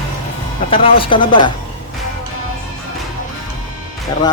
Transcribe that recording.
Nakaraos ka na ba?